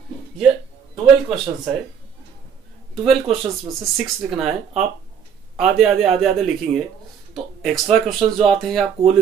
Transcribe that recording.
ये 12 क्वेश्चंस है, 12 क्वेश्चंस में से 6 लिखना है। आप आधे आधे आधे आधे लिखेंगे तो एक्स्ट्रा क्वेश्चंस जो आते हैं आपको वो।